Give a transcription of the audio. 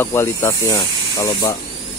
Kualitasnya kalau bak.